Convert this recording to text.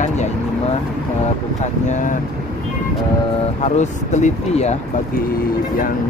Ya ini mah bukannya harus teliti ya bagi yang